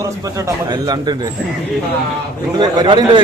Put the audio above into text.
എല്ലാം ഉണ്ട്. പരിപാടി ഉണ്ട്.